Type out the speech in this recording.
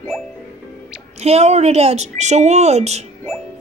Hey, I ordered that. So what?